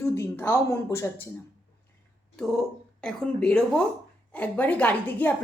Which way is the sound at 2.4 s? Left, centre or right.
Centre.